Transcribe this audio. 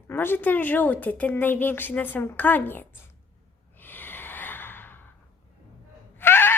Może ten żółty, ten największy na sam koniec.